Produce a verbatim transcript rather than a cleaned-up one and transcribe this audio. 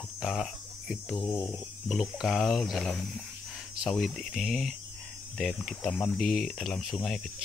Letak itu belukar dalam sawit ini dan kita mandi dalam sungai kecil.